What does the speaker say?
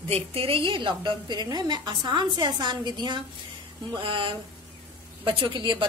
देखते रहिए। Lockdown period में मैं आसान से आसान विधियां बच्चों के लिए।